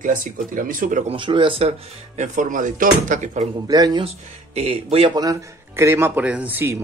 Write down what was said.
Clásico tiramisú, pero como yo lo voy a hacer en forma de torta, que es para un cumpleaños, voy a poner crema por encima.